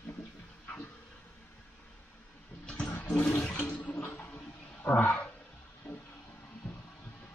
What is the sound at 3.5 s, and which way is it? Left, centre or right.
Bathtub, left.